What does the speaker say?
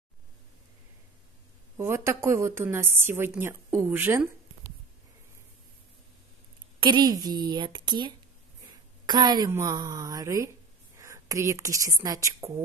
Вот такой вот у нас сегодня ужин. Креветки, кальмары, креветки с чесночком.